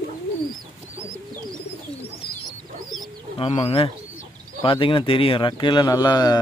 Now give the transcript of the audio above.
ஆமாங்க, பார்த்தீங்கன்னா தெரியும், ரெக்கையில் நல்லா.